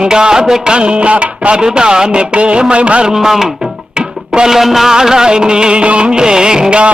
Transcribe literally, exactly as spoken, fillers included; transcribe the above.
ஏங்காத கண்ணா, அதுதானே பிரேமை மர்மம். பல நாளாய் நீயும் ஏங்கா.